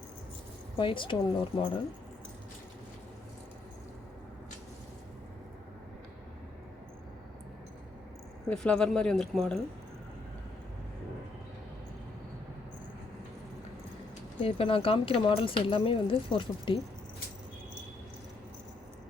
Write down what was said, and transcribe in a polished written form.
White ஸ்டோனில் ஒரு model. இது flower மாதிரி வந்திருக்கு மாடல். இப்போ நான் காமிக்கிற மாடல்ஸ் எல்லாமே வந்து 450.